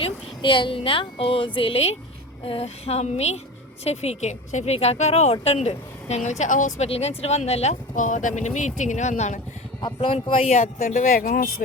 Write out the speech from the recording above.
എൽന, ഓസിലി, അമ്മി, ഷെഫീക്കാക്ക് വേറെ ഓട്ടമുണ്ട്. ഞങ്ങൾ ഹോസ്പിറ്റലിൽ വെച്ചിട്ട് വന്നല്ല, ഓതമ്മിന്റെ മീറ്റിങ്ങിന് വന്നാണ്. അപ്പോൾ എനിക്ക് വയ്യാത്തതുകൊണ്ട് വേഗം ഹോസ്പിറ്റലിൽ.